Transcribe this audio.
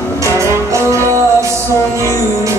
A love so new.